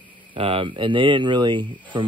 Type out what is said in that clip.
And they didn't really, from